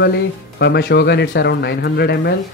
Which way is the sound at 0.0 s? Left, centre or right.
Left.